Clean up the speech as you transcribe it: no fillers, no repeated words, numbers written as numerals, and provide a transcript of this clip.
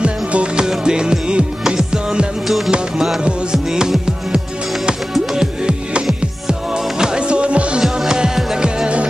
Nem fog történni, vissza nem tudlak már hozni. Jöjj vissza. Hányszor mondjam el neked?